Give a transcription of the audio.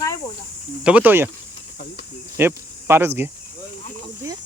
तो बघ तो ये. हे पारच घे.